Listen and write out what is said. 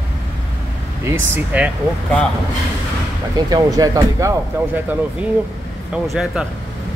Esse é o carro. Pra quem quer um Jetta legal, quer um Jetta novinho, quer um Jetta.